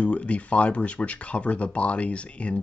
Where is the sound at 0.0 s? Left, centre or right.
Left.